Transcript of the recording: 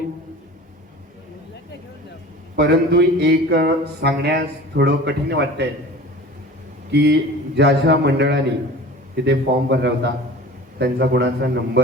परंतु एक सांगण्यास थोडं कठीण वाटतंय की ज्या ज्या मंडळांनी तिथे फॉर्म भरला होता त्यांचा कोणाचा नंबर.